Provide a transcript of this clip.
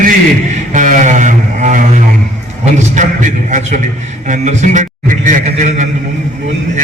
ಒಂದು ಸ್ಟೆಪ್ ಇದು ಆಕ್ಚುಲಿ ನರಸಿಂಹ ಬಿಡ್ಲಿ. ಯಾಕಂತ ಹೇಳಿದ್ರೆ ನನ್ನ.